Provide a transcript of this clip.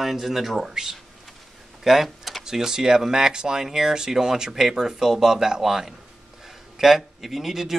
Lines in the drawers. Okay, so you'll see you have a max line here, so you don't want your paper to fill above that line. Okay, if you need to do